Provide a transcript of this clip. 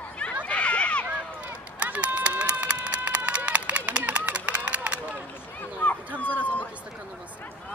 Gdzie jest SMS? Na Miłowice. No i tam zaraz obok jest taka nowa sala.